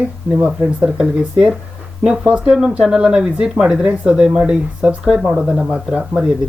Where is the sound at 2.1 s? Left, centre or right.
Centre.